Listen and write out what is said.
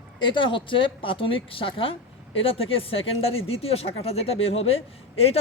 এটা হচ্ছে প্রাথমিক শাখা, এটা থেকে সেকেন্ডারি দ্বিতীয় শাখাটা যেটা বের হবে, এইটা।